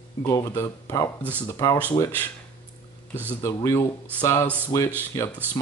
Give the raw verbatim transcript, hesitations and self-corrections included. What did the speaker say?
Go over the power. This is the power switch. This is the real size switch. You have the small.